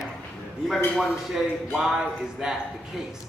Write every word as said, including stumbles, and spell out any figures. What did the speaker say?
And you might be wondering, Shay, why is that the case?